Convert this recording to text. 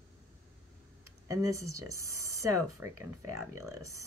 And this is just so freaking fabulous.